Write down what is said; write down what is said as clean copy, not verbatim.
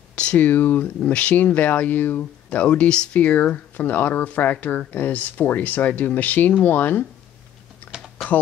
To the machine value, the OD sphere from the autorefractor is 40. So I do machine 1,